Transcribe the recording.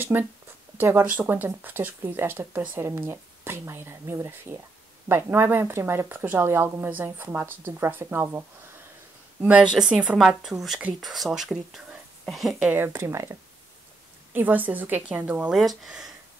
Neste momento, até agora estou contente por ter escolhido esta para ser a minha primeira biografia. Bem, não é bem a primeira, porque eu já li algumas em formato de graphic novel. Mas assim, em formato escrito, só escrito, é a primeira. E vocês, o que é que andam a ler?